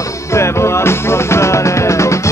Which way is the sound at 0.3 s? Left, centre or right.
Left.